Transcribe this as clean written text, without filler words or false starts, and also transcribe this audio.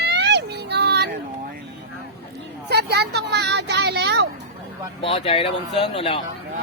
มีงอน เชฟยันต้องมาเอาใจแล้ว บอใจแล้วผมเซิงหมดแล้ว